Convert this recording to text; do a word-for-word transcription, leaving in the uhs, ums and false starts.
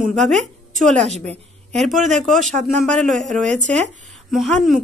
মূলভাবে চলে আসবে। এরপরে দেখো সাত নম্বরে রয়েছে মহান।